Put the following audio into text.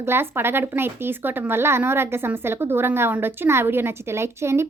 Glass పడగడుపున ఇది తీసుకోవటం వల్ల అనారోగ్య సమస్యలకు దూరంగా ఉండొచ్చు. నా వీడియో నచ్చితే లైక్ చేయండి.